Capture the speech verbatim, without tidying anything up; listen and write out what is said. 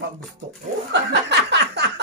Gusto ko.